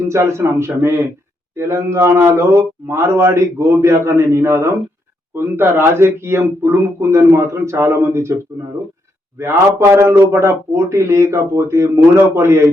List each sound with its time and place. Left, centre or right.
0.1 s a man's voice: right